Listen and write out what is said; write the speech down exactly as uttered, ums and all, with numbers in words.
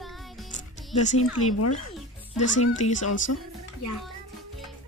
The same flavor? The same taste also? Yeah.